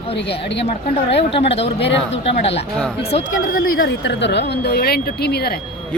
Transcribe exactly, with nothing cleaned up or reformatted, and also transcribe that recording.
ಅವರಿಗೆ ಅಡಿಗೆ ಮಾಡ್ಕೊಂಡು ಅವರೇ ಊಟ ಮಾಡೋದು, ಅವ್ರು ಬೇರೆ ಊಟ ಮಾಡಲ್ಲ. ಈಗ ಸೌತ್ ಕೇಂದ್ರದಲ್ಲೂ ಇದಾರೆ ಈ ತರದವರು, ಒಂದು ಏಳೆಂಟು ಟೀಮ್ ಇದಾರೆ.